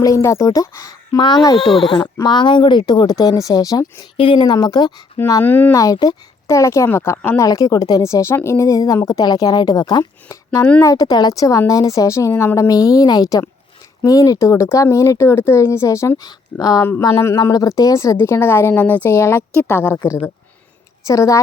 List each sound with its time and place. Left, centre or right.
0.0 s speech: left
2.2 s speech: left
3.1 s speech: left
4.2 s speech: left
5.4 s a woman's voice: left
5.7 s speech: left
6.5 s speech: left
7.3 s speech: left
10.2 s speech: left
10.8 s speech: left
12.5 s speech: left
16.2 s a woman's voice: left
21.1 s speech: left